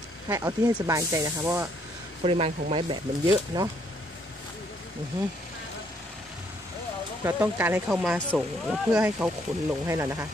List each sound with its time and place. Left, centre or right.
0.3 s speech: centre
2.2 s speech: right
7.2 s speech: centre